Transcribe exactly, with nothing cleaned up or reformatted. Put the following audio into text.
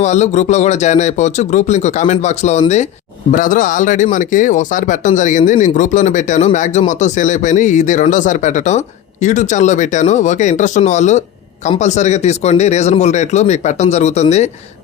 వాళ్ళు గ్రూప్లో కూడా జాయిన్ అయిపోవచ్చు. Group link comment బాక్స్లో ఉంది. బ్రదర్ ఆల్రెడీ మనకి ఒకసారి పెట్టడం జరిగింది. నేను గ్రూప్లోనే పెట్టాను. మ్యాక్సిమం మొత్తం సేల్ అయిపోయినాయి. ఇది రెండోసారి పెట్టడం, యూట్యూబ్ ఛానల్లో పెట్టాను. ఓకే, ఇంట్రెస్ట్ ఉన్న వాళ్ళు కంపల్సరీగా తీసుకోండి. రీజనబుల్ రేట్లు మీకు పెట్టడం జరుగుతుంది.